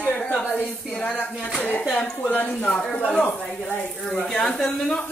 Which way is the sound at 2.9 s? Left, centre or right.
Left.